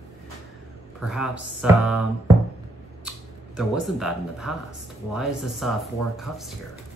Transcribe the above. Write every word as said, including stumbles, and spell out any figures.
Perhaps um, there wasn't that in the past. Why is this uh, Four of Cups here?